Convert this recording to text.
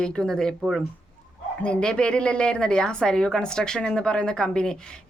ജയിക്കുന്നത് എപ്പോഴും. നിന്റെ പേരിലല്ലായിരുന്നടി ആ സരയു കൺസ്ട്രക്ഷൻ എന്ന് പറയുന്ന കമ്പനി.